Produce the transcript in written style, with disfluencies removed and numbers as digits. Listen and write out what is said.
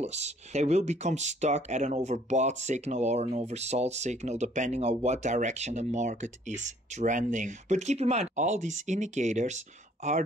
They will become stuck at an overbought signal or an oversold signal, depending on what direction the market is trending. But keep in mind, all these indicators are